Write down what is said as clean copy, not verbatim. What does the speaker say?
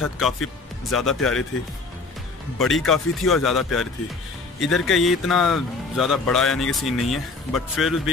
छत काफ़ी ज़्यादा प्यारी थी, बड़ी काफ़ी थी और ज़्यादा प्यारी थी। इधर का ये इतना ज़्यादा बड़ा यानी कि सीन नहीं है, बट फिर भी।